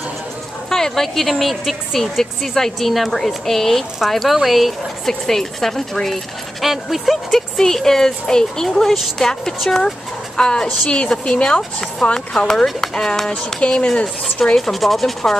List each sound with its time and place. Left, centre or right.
0.7 s speech: centre
5.2 s speech: centre
6.6 s speech: centre
7.5 s speech: centre
8.8 s speech: centre
9.2 s speech: centre
13.6 s speech: left
14.6 s speech: centre